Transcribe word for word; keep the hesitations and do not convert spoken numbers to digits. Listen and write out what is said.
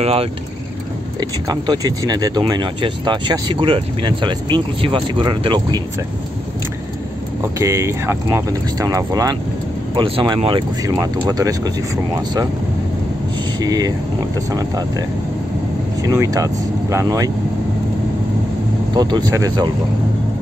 Celălalt. Deci cam tot ce ține de domeniul acesta și asigurări, bineînțeles, inclusiv asigurări de locuințe. Ok, acum pentru că suntem la volan, o lăsăm mai moale cu filmatul. Vă doresc o zi frumoasă și multă sănătate. Și nu uitați, la noi totul se rezolvă.